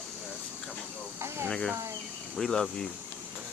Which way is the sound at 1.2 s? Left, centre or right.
Right.